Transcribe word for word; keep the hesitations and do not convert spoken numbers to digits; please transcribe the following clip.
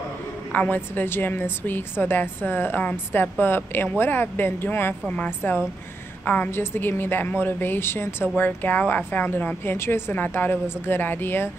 I went to the gym this week, so that's a um, step up. And what I've been doing for myself, um, just to give me that motivation to work out, I found it on Pinterest and I thought it was a good idea.